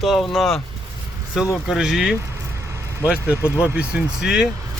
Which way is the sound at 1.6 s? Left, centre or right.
Centre.